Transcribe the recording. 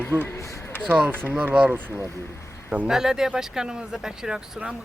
Oldu. Sağ olsunlar, var olsunlar diyorum. Belediye Başkanımız da Bekir Aksuran.